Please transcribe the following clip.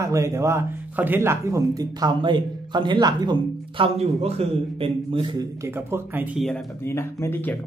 ๆเลย แต่ว่าคอนเทนต์หลักที่ผมติดทำเอ้ยคอนเทนต์หลักที่ผมทำอยู่ก็คือเป็นมือถือเกี่ยวกับพวก IT อะไรแบบนี้นะ ไม่ได้เกี่ยวกับ